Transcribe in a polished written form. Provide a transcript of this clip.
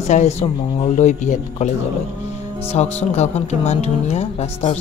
যাই আছোঁ মঙলদৈ BEd কলেজলৈ। চাওকচোন গাঁওখন কিমান ধুনীয়া, ৰাস্তাৰ।